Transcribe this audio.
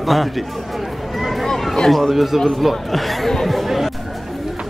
ما تجي. هذا بيرسل بال vlog.